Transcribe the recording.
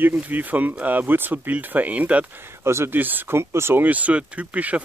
Irgendwie vom Wurzelbild verändert. Also das könnte man sagen, ist so ein typischer